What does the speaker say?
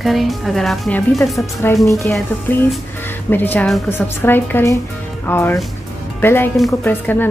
करें। अगर आपने अभी तक सब्सक्राइब नहीं किया है तो प्लीज़ मेरे चैनल को सब्सक्राइब करें और बेल आइकन को प्रेस करना।